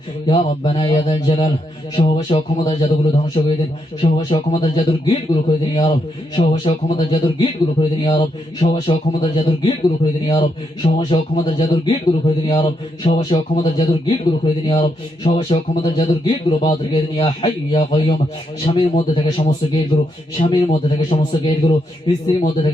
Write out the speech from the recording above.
ইয়া রব্বানা ইয়া যাল জালাল, সহবাস অক্ষমতার জাদুগুলো ধ্বংস করে দিন, সহবাস অক্ষমতার জাদুর গেটগুলো করে দিন ইয়া রব, সহবাস অক্ষমতার জাদুর গেটগুলো করে দিন ইয়া রব, সহবাস অক্ষমতার জাদুর গেটগুলো করে দিন ইয়া রব, সহবাস অক্ষমতার জাদুর গেটগুলো করে দিন ইয়া রব, সহবাস অক্ষমতার জাদুর গেটগুলো করে দিন ইয়া রব, সহবাস অক্ষমতার জাদুর গেটগুলো বাদ রেখে দিন ইয়া হাইয়্যু ইয়া কাইয়্যুম। স্বামীর মধ্যে থেকে সমস্ত গেটগুলো, স্বামীর মধ্যে থেকে সমস্ত গেটগুলো, স্ত্রীর মধ্যে থেকে।